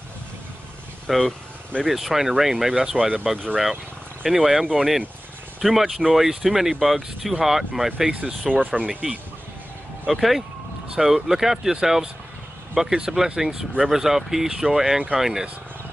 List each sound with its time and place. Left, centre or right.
1.0 s speech: centre
1.9 s speech: centre
8.1 s speech: right
10.0 s speech: centre